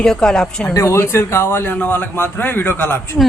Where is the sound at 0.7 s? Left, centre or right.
Left.